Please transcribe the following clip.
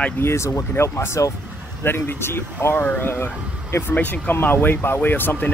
Ideas of what can help myself, letting the GR information come my way by way of something.